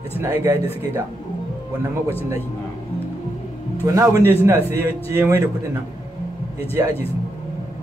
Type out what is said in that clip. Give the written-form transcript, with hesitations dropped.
Ya tuna ai ga yadda suke da wannan makwacin nashi. To na abin da ya tuna, sai ya je mai da kuɗin nan, ya je aje su.